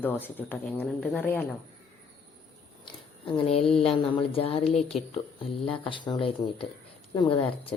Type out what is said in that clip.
ദോശ ചുട്ടൊക്കെ എങ്ങനെ ഉണ്ടെന്ന് അറിയാലോ. അങ്ങനെ എല്ലാം നമ്മൾ ജാറിലേക്കിട്ടു. എല്ലാ കഷ്ണങ്ങളും അരിഞ്ഞിട്ട് നമുക്കത് അരച്ചെടുക്കാം.